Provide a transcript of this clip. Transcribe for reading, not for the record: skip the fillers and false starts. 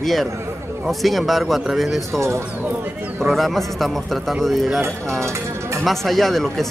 Gobierno, ¿no? Sin embargo, a través de estos programas estamos tratando de llegar a más allá de lo que es.